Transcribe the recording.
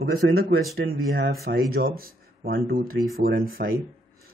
Okay, so in the question we have 5 jobs, 1, 2, 3, 4 and 5.